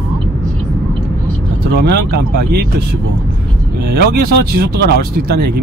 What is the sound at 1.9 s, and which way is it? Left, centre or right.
Speech, right.